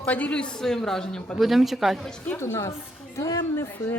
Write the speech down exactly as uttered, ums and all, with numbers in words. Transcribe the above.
Поділюсь своїм враженням потім. Будемо чекати. Тут у нас темне.